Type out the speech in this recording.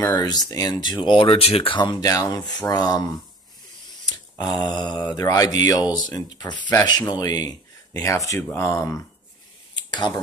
And in order to come down from their ideals and professionally, they have to compromise.